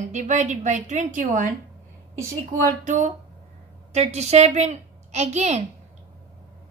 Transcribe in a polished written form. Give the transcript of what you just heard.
Divided by 21 is equal to 37 again.